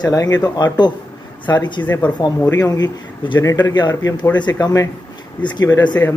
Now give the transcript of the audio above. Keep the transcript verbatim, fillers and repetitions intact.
चलाएंगे तो ऑटो सारी चीज़ें परफॉर्म हो रही होंगी। तो जनरेटर के R P M थोड़े से कम है, इसकी वजह से हम।